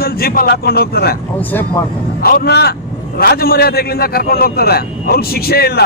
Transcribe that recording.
ಜೀಪಲ್ಲಿ ಹಾಕೊಂಡು ಹೋಗ್ತಾರೆ, ಅವ್ರನ್ನ ರಾಜಮರ್ಯಾದೆಗಳಿಂದ ಕರ್ಕೊಂಡು ಹೋಗ್ತಾರೆ, ಅವ್ರಿಗೆ ಶಿಕ್ಷೆ ಇಲ್ಲ.